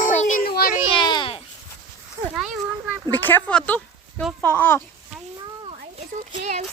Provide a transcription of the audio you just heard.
Playing in the water yet. Now you ruined my Be careful, Atu. You'll fall off. I know. It's okay. I'm